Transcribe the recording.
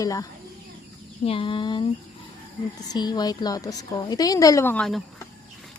Sila. Yan. Ito si White Lotus ko. Ito yung dalawang ano.